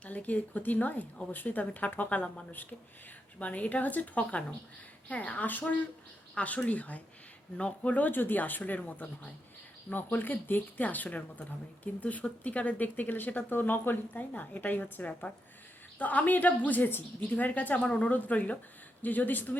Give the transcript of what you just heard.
তাহলে কি ক্ষতি নয়? অবশ্যই তো আমি ঠকালাম মানুষকে, মানে এটা হচ্ছে ঠকানো। হ্যাঁ, আসল আসলই হয়, নকলও যদি আসলের মতন হয়, নকলকে দেখতে আসলের মতন হবে, কিন্তু সত্যিকারের দেখতে গেলে সেটা তো নকলই, তাই না? এটাই হচ্ছে ব্যাপার। তো আমি এটা বুঝেছি। দিদিভাইয়ের কাছে আমার অনুরোধ রইল যে যদি তুমি